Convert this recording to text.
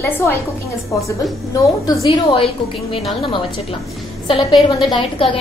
Less oil cooking is possible. No to zero oil cooking வேணாலும் நம்ம வச்சுக்கலாம். சில பேர் வந்து டயட்டுக்காக.